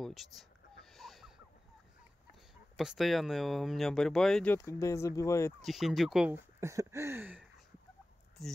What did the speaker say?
Получится. Постоянная у меня борьба идет, когда я забиваю этих индюков.